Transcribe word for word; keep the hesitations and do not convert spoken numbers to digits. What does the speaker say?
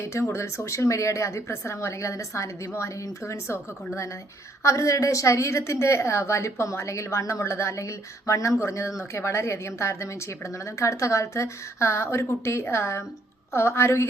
ഏറ്റവും കൂടുതൽ സോഷ്യൽ മീഡിയയുടെ അതിപ്രസരമോ അല്ലെങ്കിൽ അതിൻ്റെ സാന്നിധ്യമോ അതിൻ്റെ ഇൻഫ്ലുവൻസോ ഒക്കെ കൊണ്ട് തന്നെ അവരുടെ ശരീരത്തിൻ്റെ വലിപ്പമോ അല്ലെങ്കിൽ വണ്ണമുള്ളത് അല്ലെങ്കിൽ വണ്ണം കുറഞ്ഞതെന്നൊക്കെ വളരെയധികം താരതമ്യം ചെയ്യപ്പെടുന്നുണ്ട്. നമുക്ക് അടുത്ത കാലത്ത് ഒരു കുട്ടി ആരോഗ്യ.